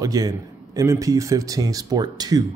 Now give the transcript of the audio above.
Again, M&P 15 Sport 2.